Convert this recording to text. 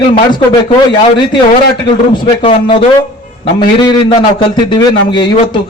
ಮಾಡಿಸ್ಕೋಬೇಕು, ಯಾವ ರೀತಿ ಹೋರಾಟಗಳು ರೂಪಿಸ್ಬೇಕು ಅನ್ನೋದು ನಮ್ಮ ಹಿರಿಯರಿಂದ ನಾವು ಕಲ್ತಿದ್ದೀವಿ. ನಮ್ಗೆ ಇವತ್ತು.